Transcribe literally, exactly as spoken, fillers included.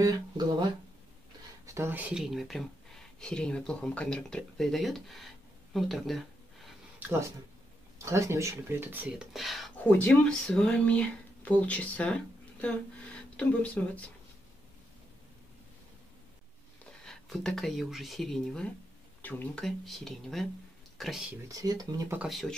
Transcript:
Голова стала сиреневой, прям сиреневая, плохо вам камера передает. Ну, вот так, да. Классно. Классно, я очень люблю этот цвет. Ходим с вами полчаса, да, потом будем смываться. Вот такая я уже сиреневая, темненькая, сиреневая. Красивый цвет. Мне пока все очень